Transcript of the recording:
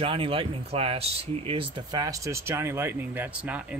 Johnny Lightning class. He is the fastest Johnny Lightning that's not in